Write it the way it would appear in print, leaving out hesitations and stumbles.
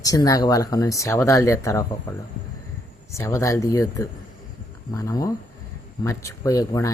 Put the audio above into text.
వచ్చిందాక వాళ్ళకు శబదాలు తీస్తారు ఒక్కొక్కళ్ళు. శబదాలు తీయొద్దు. మనము మర్చిపోయే గుణాన్ని.